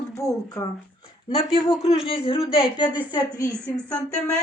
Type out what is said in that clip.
Футболка. Напівокружність грудей 58 см.